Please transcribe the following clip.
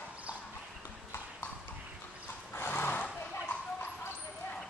Okay, yeah, just go over the top of the hill.